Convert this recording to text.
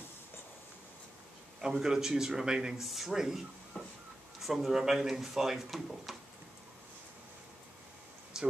And we've got to choose the remaining 3 from the remaining 5 people. So